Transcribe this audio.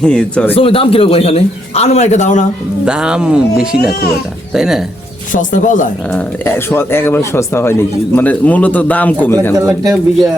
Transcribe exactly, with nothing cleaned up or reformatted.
চরে। জমির দাম কিরকম এখানে? আনুমানিক একটা ধারণা। দাম বেশি না খুব একটা, তাই না? সস্তা পাওয়া যায়? আহ, এক- স- একেবারে সস্তা হয় নাকি, মানে মূলত দাম কম এখানে। বিঘা।